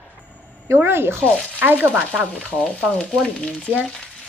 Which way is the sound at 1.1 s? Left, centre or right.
Centre.